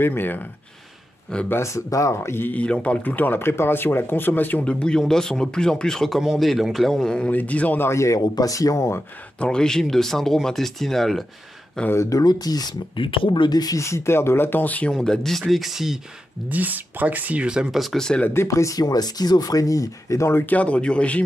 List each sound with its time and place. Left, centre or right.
0.0 s speech: left
1.5 s speech: left; by 7.8 s centre
7.8 s speech: left
8.4 s speech: left
9.4 s speech: centre
11.9 s speech: left
12.2 s speech: left
12.9 s speech: left
13.8 s speech: left; by 15.0 s centre
15.0 s speech: centre
16.4 s speech: right; by 18.2 s centre
18.2 s speech: left
18.5 s speech: left
20.4 s speech: centre